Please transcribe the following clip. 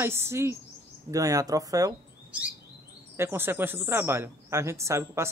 Mas se ganhar troféu, é consequência do trabalho. A gente sabe que o